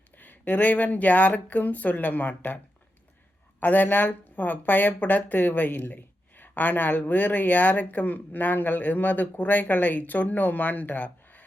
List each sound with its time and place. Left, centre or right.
0.2 s speech: left
3.6 s speech: left